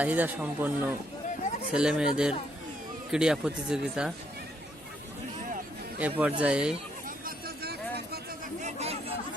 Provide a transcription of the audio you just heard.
চাহিদা সম্পন্ন ছেলে মেয়েদের ক্রীড়া প্রতিযোগিতা এ পর্যায়ে।